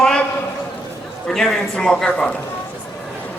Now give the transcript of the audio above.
Bò nie wiém, co mògã gadac.